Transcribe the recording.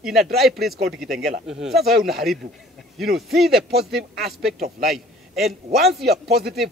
In a dry place called Kitengela. Sasa wewe unaharibu. See the positive aspect of life. And once you are positive.